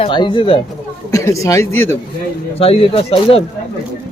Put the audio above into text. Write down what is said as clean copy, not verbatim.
সাইজে দেখ। সাইজ দিয়ে দেবো। সাইজ, এটা সাইজ হবে।